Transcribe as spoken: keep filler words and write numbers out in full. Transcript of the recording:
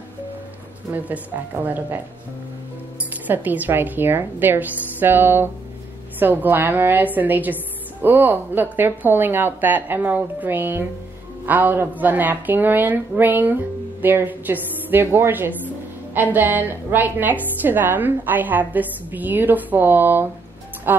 Move this back a little bit. Set these right here. They're so, so glamorous, and they just, oh, look, they're pulling out that emerald green out of the napkin ring. They're just, they're gorgeous. And then right next to them, I have this beautiful